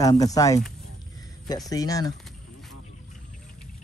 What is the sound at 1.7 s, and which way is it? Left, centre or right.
Speech, centre.